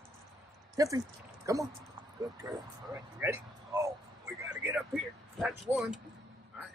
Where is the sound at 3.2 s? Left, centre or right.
Centre.